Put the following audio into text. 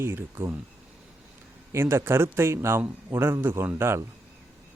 இருக்கும். இந்த கருத்தை நாம் உணர்ந்து கொண்டால்.